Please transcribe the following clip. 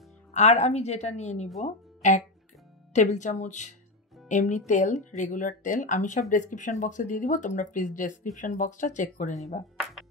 আর আমি যেটা নিয়ে নিব 1 টেবিল চামচ এমনি তেল, রেগুলার তেল। আমি সব ডেসক্রিপশন বক্সে দিয়ে দিব, তোমরা প্লিজ ডেসক্রিপশন বক্সটা চেক করে নিবা।